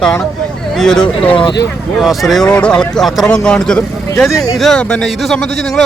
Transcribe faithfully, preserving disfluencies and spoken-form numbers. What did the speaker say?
ആണ് ഈ ഒരു ആ, ആ, സ്ത്രീകളോട് അക്രമം കാണിച്ചത്. ചേച്ചി, ഇത് പിന്നെ ഇത് സംബന്ധിച്ച് നിങ്ങൾ.